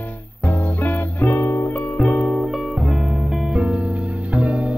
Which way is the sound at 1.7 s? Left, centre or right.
Left.